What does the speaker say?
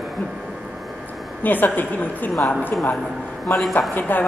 เนี่ยสติที่มันขึ้นมาเนี่ยมันเลยจับเคล็ดได้ว่า